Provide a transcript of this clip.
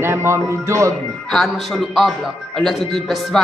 Nem a mi dolgunk. Hármas falu ablak, a letudod.